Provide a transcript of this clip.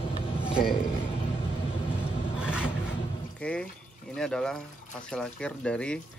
Oke, ini adalah hasil akhir dari